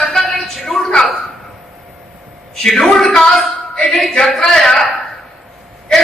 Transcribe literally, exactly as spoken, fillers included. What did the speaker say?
جاندا جیہڑی scheduled caste scheduled caste ایہہ جیہڑی یاترا آ۔